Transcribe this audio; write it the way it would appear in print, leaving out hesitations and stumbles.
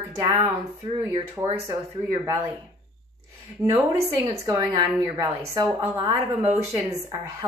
Down through your torso, through your belly. Noticing what's going on in your belly. So a lot of emotions are held.